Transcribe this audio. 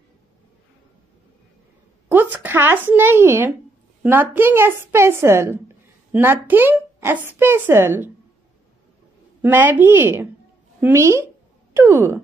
कुछ खास नहीं। Nothing special. Nothing special. मैं भी। Me too.